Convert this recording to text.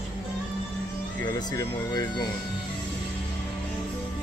Yeah, let's see that where it's going.